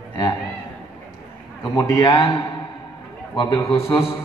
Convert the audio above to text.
Ya. Kemudian wabil khusus.